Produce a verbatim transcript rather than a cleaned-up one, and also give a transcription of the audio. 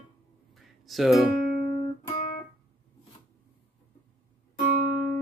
So.